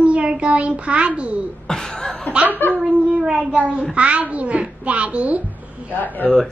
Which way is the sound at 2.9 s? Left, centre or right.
Right.